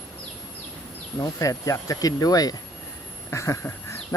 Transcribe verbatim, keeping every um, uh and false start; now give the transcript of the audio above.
น้องแฝดอยากจะกินด้วย